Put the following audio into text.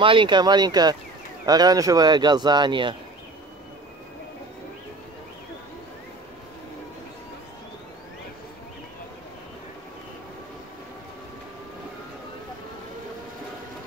Маленькая-маленькая оранжевая газанья.